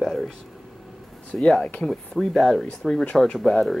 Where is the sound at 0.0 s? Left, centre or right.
Centre.